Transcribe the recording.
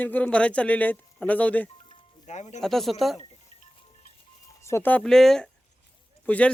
करून भरायचे चाललेले आहेत. आणि जाऊ दे. आता स्वतः स्वतः आपले पुजारी.